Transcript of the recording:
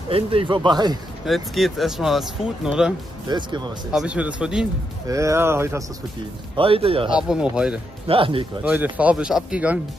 Endlich vorbei. Jetzt geht's erstmal was fooden, oder? Jetzt gehen wir was essen. Habe ich mir das verdient? Ja, heute hast du das verdient. Heute ja. Aber nur heute. Na, nee, Quatsch. Heute Farbe ist abgegangen.